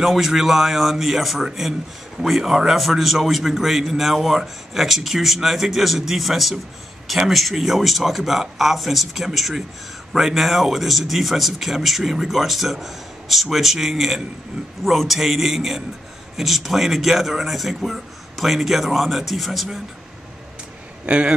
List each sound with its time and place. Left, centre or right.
0.0 s a man's voice: centre
21.0 s a man's voice: right